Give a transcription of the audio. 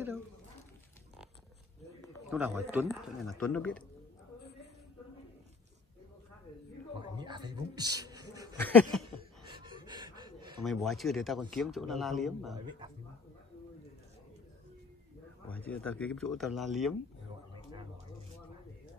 Đâu. Nó là hỏi Tuấn, chỗ này là Tuấn nó biết. Hỏi mẹ Facebook. Mày bỏ chưa để tao còn kiếm chỗ la liếm mà. Bỏ chưa tao kiếm chỗ tao la liếm.